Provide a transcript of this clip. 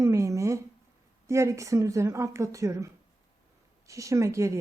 İlmeğimi diğer ikisinin üzerine atlatıyorum. Şişime geri.